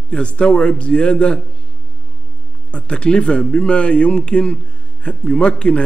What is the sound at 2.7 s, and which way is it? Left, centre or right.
A man's voice, left.